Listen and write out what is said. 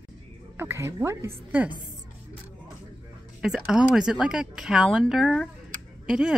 Okay, what is this? Is it like a calendar? It is.